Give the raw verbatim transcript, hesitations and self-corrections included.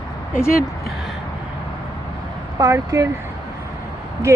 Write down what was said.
এই যে পার্কের।